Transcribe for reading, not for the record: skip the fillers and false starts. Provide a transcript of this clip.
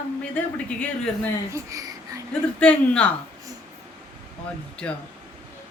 അമ്മ, ഇത് എവിടേക്ക് കയറി വരുന്നേ? ഇത് തെങ്ങാ. ഒറ്റ.